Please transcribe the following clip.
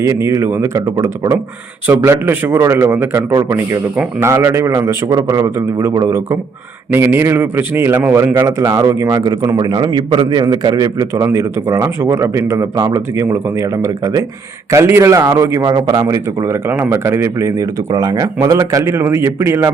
நீரிழிவு வந்து கட்டுப்படுத்தப்படும். ஸோ பிளட்டில் சுகரோட வந்து கண்ட்ரோல் பண்ணிக்கிறதுக்கும், நாளடைவில் அந்த சுகர் ப்ராப்ளத்திலிருந்து விடுபடுவதற்கும், நீங்கள் நீரிழிவு பிரச்சனை இல்லாமல் வருங்காலத்தில் ஆரோக்கியமாக இருக்கணும் அப்படின்னாலும் இப்போ இருந்தே வந்து கருவேப்பிலை தொடர்ந்து எடுத்துக்கொள்ளலாம். சுகர் அப்படின்ற அந்த ப்ராப்ளத்துக்கே உங்களுக்கு வந்து இடம் இருக்காது. கல்லீரலை ஆரோக்கியமாக பராமரித்துக் கொள்வதற்கெல்லாம் நம்ம கருவேப்பிலை வந்து எடுத்துக்கொள்ளலாங்க. முதல்ல கல்லீரல் வந்து எப்படி எல்லாம்